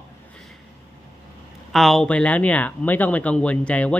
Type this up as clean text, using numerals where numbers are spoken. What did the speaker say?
เอาไปแล้วเนี่ยไม่ต้องไปกังวลใจว่า